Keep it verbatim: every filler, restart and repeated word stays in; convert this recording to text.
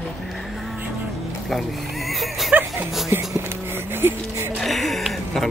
ប្លង់នេះ។